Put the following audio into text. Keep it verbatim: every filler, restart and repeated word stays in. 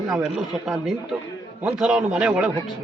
ನಾವೆಲ್ಲರೂ ಸ್ವತಃ ನಿಂತು ಒಂದ್ಸಲ ಅವನ ಮನೆ ಒಳಗೆ ಹೋಗಿಸ್ಬೇಕು.